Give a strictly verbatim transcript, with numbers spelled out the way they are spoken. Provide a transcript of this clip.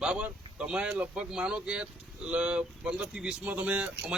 બરાબર? તમે લગભગ માનો કે પંદર થી વીસમાં તમે અમારી.